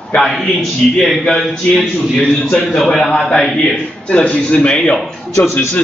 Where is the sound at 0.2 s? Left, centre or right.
Centre.